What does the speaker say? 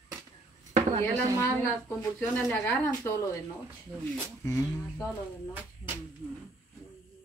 Y él más las convulsiones le agarran solo de noche. Solo de noche.